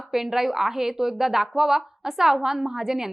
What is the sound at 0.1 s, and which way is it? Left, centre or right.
A woman's voice, centre.